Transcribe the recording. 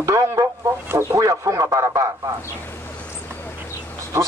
Udongo kukuya funga barabara.